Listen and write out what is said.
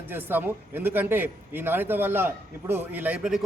చేస్తాము. ఎందుకంటే ఈ నాణ్యత వల్ల ఇప్పుడు ఈ లైబ్రరీ.